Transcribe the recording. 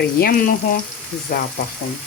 Приємного запаху.